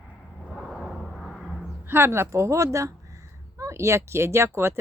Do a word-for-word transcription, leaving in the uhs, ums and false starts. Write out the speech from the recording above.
Гарна погода. Ну, як є, дякувати.